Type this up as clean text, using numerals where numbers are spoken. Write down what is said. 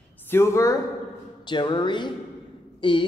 Silver jewelry.